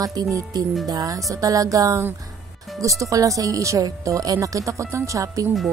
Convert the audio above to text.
Tinitinda. So talagang gusto ko lang sa inyo i-share to. And nakita ko tong chopping board.